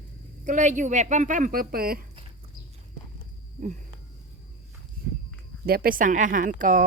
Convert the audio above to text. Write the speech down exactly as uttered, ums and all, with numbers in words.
ก็เลยอยู่แบบปั้มปั้มเปอเปอๆอืม เดี๋ยวไปสั่งอาหารก่อน